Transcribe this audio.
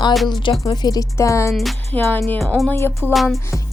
Ayrılacak mı Ferit'ten? Yani ona yapılan